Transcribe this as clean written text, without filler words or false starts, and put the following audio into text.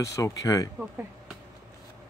It's okay. Okay.